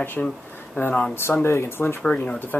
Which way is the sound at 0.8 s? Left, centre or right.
Left.